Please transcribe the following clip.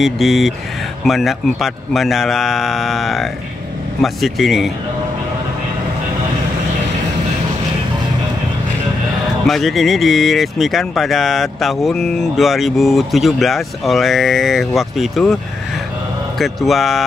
Di empat menara masjid ini. Masjid ini diresmikan pada tahun 2017 oleh waktu itu Ketua